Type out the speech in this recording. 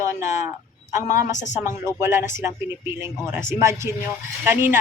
Na ang mga masasamang loob, wala na silang pinipiling oras. Imagine nyo, kanina.